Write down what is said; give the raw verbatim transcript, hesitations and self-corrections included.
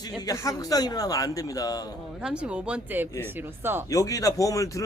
이게 하극상 일어나면 안 됩니다. 어, 삼십오 번째 에프씨로서 여기다 보험을 들을.